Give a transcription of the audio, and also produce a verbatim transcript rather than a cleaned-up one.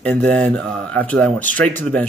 And then uh, after that, I went straight to the bench.